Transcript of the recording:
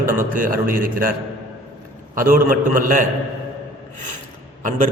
நமக்கு அருளியிருக்கிறார். அதோடு மட்டுமல்ல, அன்பர்.